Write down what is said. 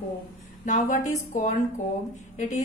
Now what is corn cob? It is